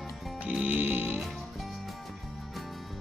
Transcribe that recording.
Oke.